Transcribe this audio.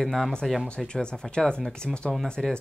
Nada más hayamos hecho esa fachada, sino que hicimos toda una serie de